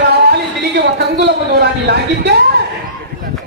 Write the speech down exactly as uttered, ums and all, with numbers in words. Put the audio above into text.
రావాలి. తిరిగి ఒక అంగుళము దూరాన్ని లాగితే.